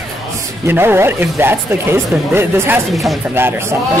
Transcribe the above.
You know what? If that's the case, then this has to be coming from that or something.